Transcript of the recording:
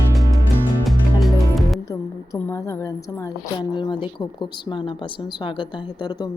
Hello everyone, तुम्हा सगळ्यांचं माझ्या चॅनलमध्ये खूप खूप मनापासून स्वागत आहे. तर तुम्ही